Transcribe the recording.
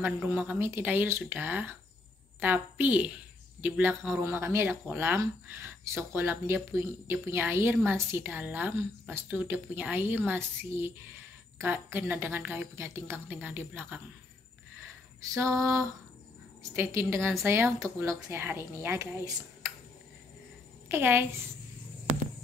Rumah kami tidak air sudah, tapi di belakang rumah kami ada kolam. So, kolam dia punya air masih dalam. Lepas tu dia punya air masih kena dengan kami punya tingkang-tingkang di belakang. So, stay tune dengan saya untuk vlog saya hari ini ya, guys. Okay, guys.